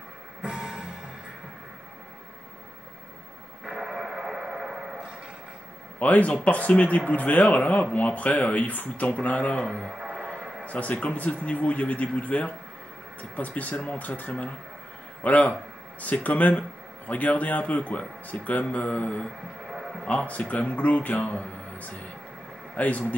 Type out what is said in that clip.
Ouais, ils ont parsemé des bouts de verre, là. Bon, après, ils foutent en plein, là. Ça, c'est comme les autres niveaux, il y avait des bouts de verre. C'est pas spécialement très très malin. Voilà, c'est quand même... Regardez un peu, quoi. C'est quand même... hein, c'est quand même glauque, hein. Ah, ils ont des